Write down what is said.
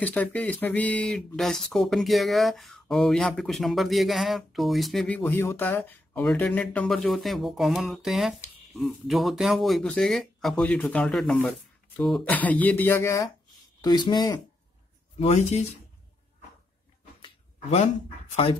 किस टाइप के, इसमें भी डाइसेस को ओपन किया गया है और यहाँ पे कुछ नंबर दिए गए हैं, तो इसमें भी वही होता है। अल्टरनेट नंबर जो होते हैं वो कॉमन होते हैं, जो होते हैं वो एक दूसरे के अपोजिट होते हैं, अल्टरनेट नंबर। तो ये दिया गया है, तो इसमें वही चीज़ 1 5।